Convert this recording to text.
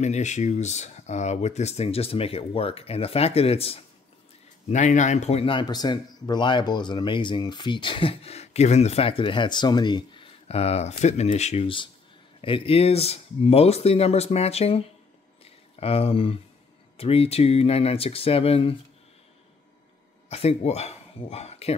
Issues with this thing just to make it work. And the fact that it's 99.9% reliable is an amazing feat, given the fact that it had so many fitment issues. It is mostly numbers matching. 329967. I think, well, I can't